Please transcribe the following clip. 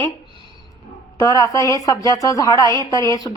तर असं हे सब्जाचं झाड आहे. तर हे सुद्धा.